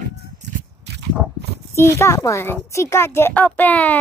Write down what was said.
She got one. She got it open.